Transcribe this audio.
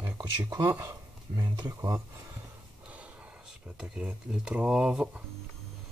Eccoci qua, mentre qua, aspetta che le trovo.